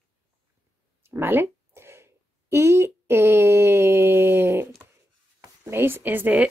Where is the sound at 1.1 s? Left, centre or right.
Right.